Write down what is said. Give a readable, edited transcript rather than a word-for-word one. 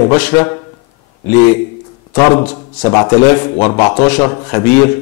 مباشرة لطرد 7014 خبير.